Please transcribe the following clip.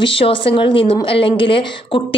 വിശ്വാസങ്ങളിൽ നിന്നും അല്ലെങ്കിൽ.